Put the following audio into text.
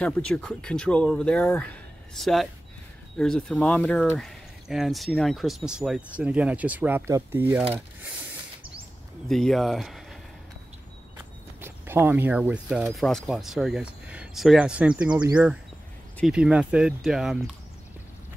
Temperature control over there set. There's a thermometer and C9 Christmas lights. And again, I just wrapped up the palm here with frost cloth. Sorry guys. So yeah, same thing over here. TP method.